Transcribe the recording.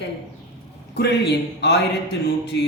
குறள் எண் 1100.